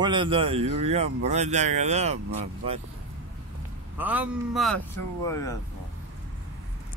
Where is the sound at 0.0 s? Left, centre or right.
Centre.